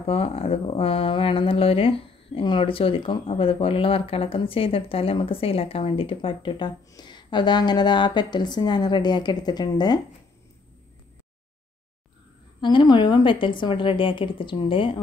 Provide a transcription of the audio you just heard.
അപ്പോൾ അത് വേണമെന്നുള്ളവർ നിങ്ങളോട് ചോദിക്കും. അപ്പോൾ അതുപോലുള്ള വർക്കുകളൊക്കെ ഒന്ന് ചെയ്തെടുത്താൽ നമുക്ക് സെയിലാക്കാൻ വേണ്ടിയിട്ട് പറ്റും കേട്ടോ. അങ്ങനെ ആ പെറ്റൽസ് ഞാൻ റെഡിയാക്കി എടുത്തിട്ടുണ്ട്. അങ്ങനെ മുഴുവൻ പെറ്റൽസും ഇവിടെ റെഡിയാക്കി എടുത്തിട്ടുണ്ട്.